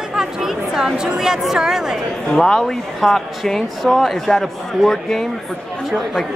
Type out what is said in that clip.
Lollipop Chainsaw. I'm Juliet Starling. Lollipop Chainsaw? Is that a board game for children? Like,